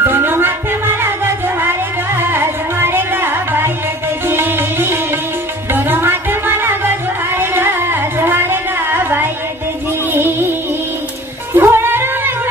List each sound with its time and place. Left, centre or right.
0.0 s music: right
11.5 s music: right